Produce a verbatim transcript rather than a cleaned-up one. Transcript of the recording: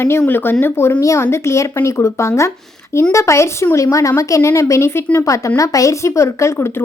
பண்ணி உங்களுக்கு வந்து பொறுமையாக வந்து கிளியர் பண்ணி கொடுப்பாங்க. இந்த பயிற்சி மூலிமா நமக்கு என்னென்ன பெனிஃபிட்னு பார்த்தோம்னா, பயிற்சி பொருட்கள் கொடுத்துருவாங்க.